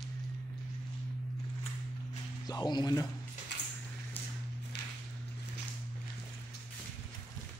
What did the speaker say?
There's a hole in the window.